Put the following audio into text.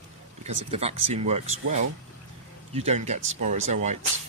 Because if the vaccine works well, you don't get sporozoites